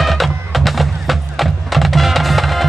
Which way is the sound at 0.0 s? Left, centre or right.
Centre.